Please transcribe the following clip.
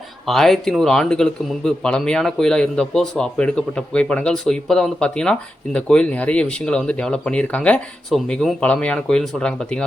1100 ஆண்டுகளுக்கு முன்பு பழமையான கோயிலாக இருந்தப்போ ஸோ அப்போ எடுக்கப்பட்ட புகைப்படங்கள். ஸோ இப்போ தான் வந்து பார்த்தீங்கன்னா இந்த கோயில் நிறைய விஷயங்களை வந்து டெவலப் பண்ணியிருக்காங்க. ஸோ மிகவும் பழமையான கோயில்னு சொல்கிறாங்க பார்த்தீங்கன்னா.